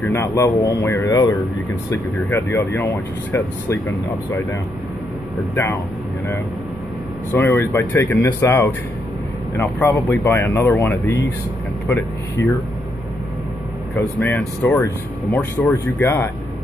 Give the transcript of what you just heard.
You're not level one way or the other, you can sleep with your head the other. You don't want your head sleeping upside down or down, you know. So anyways, by taking this out, and I'll probably buy another one of these and put it here, because man, storage, the more storage you got,